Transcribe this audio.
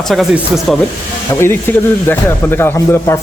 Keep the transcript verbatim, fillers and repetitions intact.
কাছাকাছি স্পেস পাবেন। এবং এদিক থেকে যদি দেখায় আপনাদেরকে, আলহামদুলিল্লাহ।